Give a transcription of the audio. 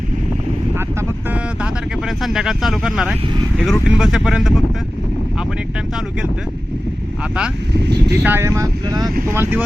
आत्ता फक्त 10 तारखेपर्यंत संध्याकाळ चालू करणार आहे. एक रुटीन बसेपर्यंत फक्त आपण एक टाइम चालू केलं होतं. आता ती कायम आपल्याला तुम्हाला दिवस.